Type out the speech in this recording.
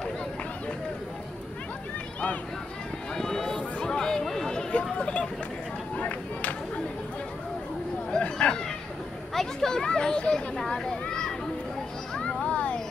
I just told Jaden about it. Why?